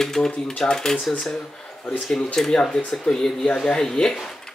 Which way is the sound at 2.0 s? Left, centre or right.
Left.